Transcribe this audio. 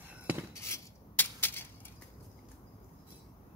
(no speech)